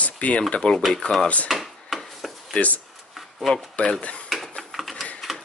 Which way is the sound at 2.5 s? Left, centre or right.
Left.